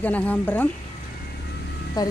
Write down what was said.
கனகாம்பரம்.